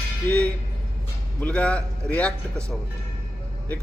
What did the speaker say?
की मुलगा रिॲक्ट कसा होतो. एक.